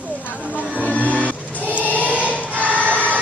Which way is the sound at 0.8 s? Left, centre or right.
Left.